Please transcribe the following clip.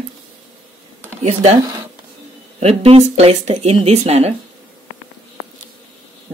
If the rib is placed in this manner,